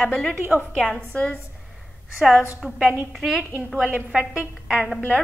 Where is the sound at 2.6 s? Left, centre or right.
Centre.